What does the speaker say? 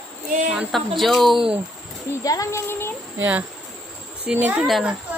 Mantap, Joe. Di dalam yang ini kan? Ya. Sini di dalam.